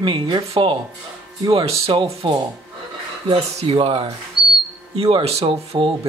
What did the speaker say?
Me, you're full. You are so full. Yes, you are. You are so full,